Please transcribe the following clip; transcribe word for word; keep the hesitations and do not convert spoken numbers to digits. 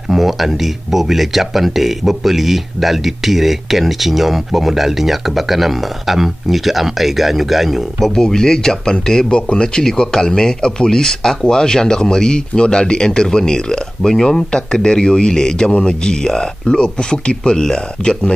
Moo andi boobile jàppante ba pël yi daal di tiire kenn ci ñoom ba mu daal di ñàkk bakkanam, am ñu ci am ay gaañu gaañu. Ba boobile jàppante bokk na ci li ko calmé, police ak waa gendarmerie ñoo daal di intervenir ba ñoom takk der yooyu le jamono ji lu ëpp fukki pël jot na.